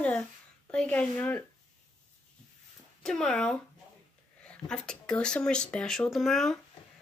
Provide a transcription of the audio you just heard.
To let you guys know tomorrow I have to go somewhere special tomorrow.